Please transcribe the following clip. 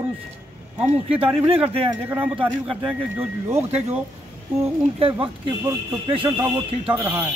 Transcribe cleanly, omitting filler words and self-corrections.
हम उसकी तारीफ नहीं करते हैं, लेकिन हम तारीफ करते हैं कि जो लोग थे, जो वो उनके वक्त के ऊपर जो पेशेंट था वो ठीक ठाक रहा है।